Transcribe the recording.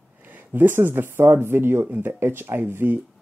This is the third video in the HIV